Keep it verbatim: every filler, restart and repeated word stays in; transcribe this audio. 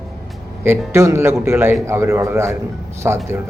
ഏറ്റവും നല്ല കുട്ടികളായി അവർ വളരാനും സാധ്യതയുണ്ട്.